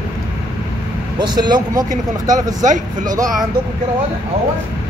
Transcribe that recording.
بص اللون ممكن يكون اختلف إزاي في الإضاءة عندكم كده، واضح اهو.